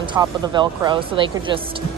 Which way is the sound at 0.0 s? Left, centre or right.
Centre.